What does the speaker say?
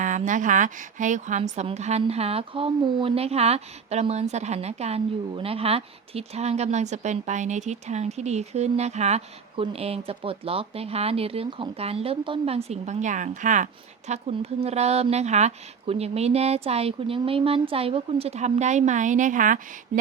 ามนะคะ ให้ความสำคัญหาข้อมูลนะคะ ประเมินสถานการณ์อยู่นะคะ ทิศทางกำลังจะเป็นไปในทิศทางที่ดีขึ้นนะคะ คุณเองจะปลดล็อกนะคะ ในเรื่องของการเริ่มต้นบางสิ่งบางอย่างค่ะ ถ้าคุณเพิ่งเริ่มนะคะ คุณยังไม่แน่ใจ คุณยังไม่มั่นใจว่าคุณจะทำได้ไหมนะคะ